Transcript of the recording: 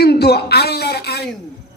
কিন্তু আল্লাহর আইন।